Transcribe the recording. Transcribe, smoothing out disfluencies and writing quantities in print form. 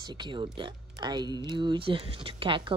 That I use to calculate.